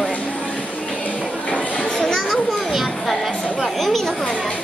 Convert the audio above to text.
砂の方にあったんだ。すごい。海の方にあった。